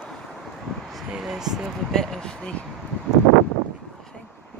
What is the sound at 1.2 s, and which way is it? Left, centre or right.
Speech, centre.